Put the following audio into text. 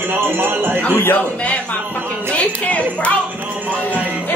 Who yelling? Mad my fucking wig can't broke.